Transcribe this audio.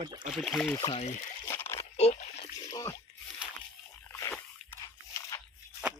ก็จะเอาไปเทใส่ โอ๊ะ โอ๊ะ